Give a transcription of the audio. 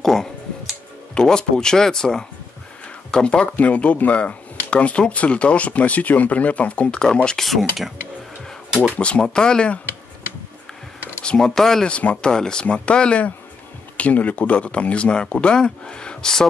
То у вас получается компактная, удобная конструкция для того, чтобы носить ее, например, там в каком-то кармашке сумки. Вот мы смотали, смотали, смотали, смотали, кинули куда-то там, не знаю куда, с